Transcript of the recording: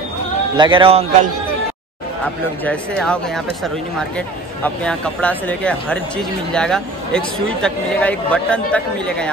लगे रहो अंकल। आप लोग जैसे आओगे यहाँ पे सरोजिनी मार्केट, आपको यहाँ कपड़ा से लेके हर चीज़ मिल जाएगा, एक सुई तक मिलेगा, एक बटन तक मिलेगा।